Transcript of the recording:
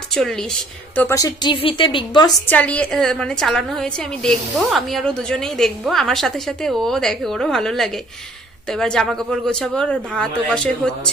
48। তো পাশে টিভিতে বিগ বস চালিয়ে মানে চালানো হয়েছে, আমি দেখবো, আমি আরো দুজনেই দেখবো, আমার সাথে সাথে ও দেখে, ওরও ভালো লাগে। তো এবার জামা কাপড় গোছাবো, আর ভাত ওপাশে হচ্ছে।